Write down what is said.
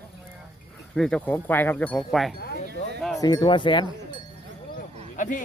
นี่เจ้าของควายครับ เจ้าของควาย สี่ตัวแสน อันที่